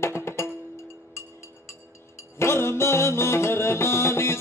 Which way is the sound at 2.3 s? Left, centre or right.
Left.